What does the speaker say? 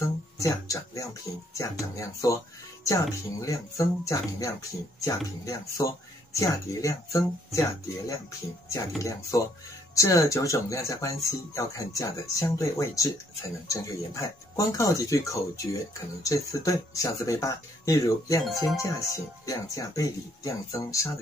增，价涨量平，价涨量缩，价平量增，价平量平，价平量缩，价跌量增，价跌量平，价跌量缩。这九种量价关系要看价的相对位置才能正确研判。光靠几句口诀，可能这次对，下次被扒。例如量先价行，量价背离，量增杀的。